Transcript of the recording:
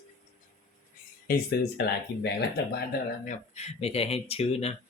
ให้ซื้อสลากกินแบ่งรัฐบาลเท่านั้นครับไม่ใช่ให้ชื้อนะ